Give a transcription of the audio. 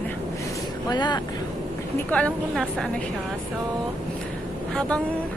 Wala. Hindi ko alam kung nasaan na siya. So, habang